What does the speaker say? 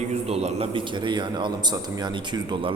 100 dolarla bir kere yani alım satım, yani 200 dolarla.